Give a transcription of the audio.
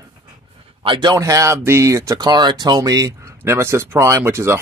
I don't have the TakaraTomy Nemesis Prime, which is a